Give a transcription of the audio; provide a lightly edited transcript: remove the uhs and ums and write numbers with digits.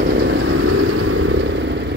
(no speech)